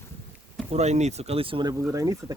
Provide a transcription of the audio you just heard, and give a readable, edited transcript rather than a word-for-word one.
У райницю. Колись у мене були райниці, так.